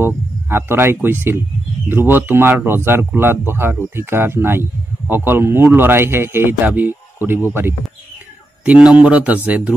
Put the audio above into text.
আঁতৰাই কৈছিল, ধ্ৰুৱ, তোমাৰ ৰজাৰ কোলাত বহাৰ অধিকাৰ নাই, অকল মোৰ ল'ৰাইহে সেই দাবী কৰিব পাৰিব। 3 নম্বৰত আছে।